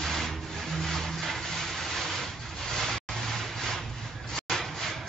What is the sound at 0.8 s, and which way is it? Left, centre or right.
Vehicle, centre.